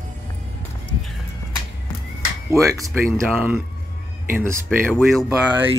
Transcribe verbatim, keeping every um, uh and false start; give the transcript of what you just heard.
Work's been done in the spare wheel bay.